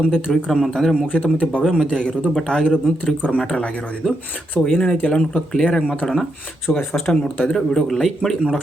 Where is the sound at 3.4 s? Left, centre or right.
Centre.